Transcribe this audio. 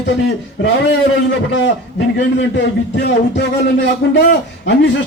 అవుతుంది. రాబోయే రోజుల పూట దీనికి ఏంటంటే విద్య, ఉద్యోగాలన్నీ కాకుండా అన్ని.